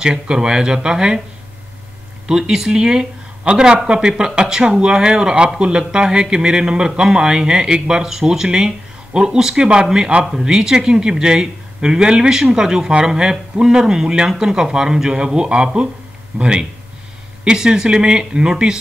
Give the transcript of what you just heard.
Check करवाया जाता है। तो इसलिए अगर आपका पेपर अच्छा हुआ है और आपको लगता है कि मेरे नंबर कम आए हैं, एक बार सोच लें और उसके बाद में आप रीचेकिंग की बजाय रिवैल्यूएशन का जो फॉर्म है, पुनर्मूल्यांकन का फॉर्म जो है वो आप भरें। इस सिलसिले में नोटिस।